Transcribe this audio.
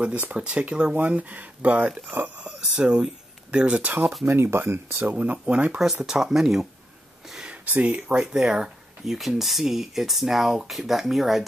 With this particular one, but so there's a top menu button. So when I press the top menu, see right there, you can see it's now that Murad